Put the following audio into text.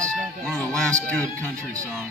One of the last good country songs.